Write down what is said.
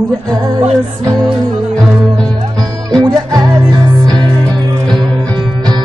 Ugye eljössz még, ugye eljössz még.